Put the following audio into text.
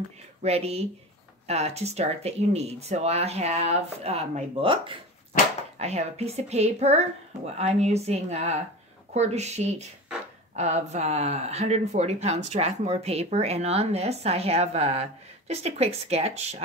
Ready to start that you need. So I have my book. I have a piece of paper. I'm using a quarter sheet of 140 pound Strathmore paper, and on this I have just a quick sketch.